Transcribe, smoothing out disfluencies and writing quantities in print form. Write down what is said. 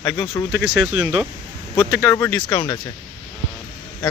একদম শুরু থেকে শেষ পর্যন্ত প্রত্যেকটার উপর ডিসকাউন্ট আছে।